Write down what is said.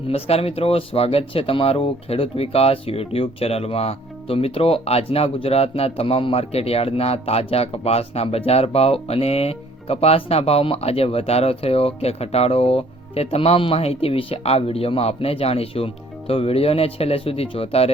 નમસ્કાર મિત્રો, સ્વાગત છે તમારું ખેડૂત વિકાસ યુટ્યુબ ચેનલમાં. તો મિત્રો, આજના ગુજરાતના તમામ માર્કેટ યાર્ડના તાજા કપાસના બજાર ભાવ અને કપાસના ભાવમાં આજે વધારો થયો કે ઘટાડો, તે તમામ માહિતી વિશે આ વિડીયોમાં આપણે જાણીશું. તો વિડીયોને છેલ્લે સુધી જોતા.